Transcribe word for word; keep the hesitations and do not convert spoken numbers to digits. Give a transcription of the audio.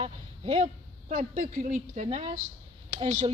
Heel klein pukje liep ernaast. En ze